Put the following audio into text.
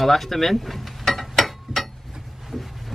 I'll lash them in.